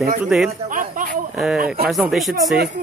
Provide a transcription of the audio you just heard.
Dentro dele, mas não deixa de ser.